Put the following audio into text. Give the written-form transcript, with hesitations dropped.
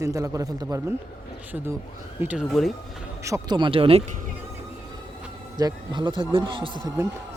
তিনতলা করে ফেলতে পারবেন শুধু ইটের উপরেই, শক্ত মাটি অনেক। যাক, ভালো থাকবেন, সুস্থ থাকবেন।